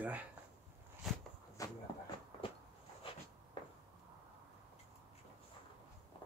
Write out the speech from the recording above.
Изолятор.